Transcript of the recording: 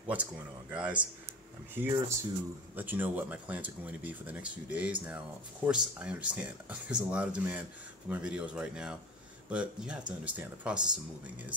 What's going on, guys? I'm here to let you know what my plans are going to be for the next few days. Now, of course, I understand there's a lot of demand for my videos right now, but you have to understand the process of moving is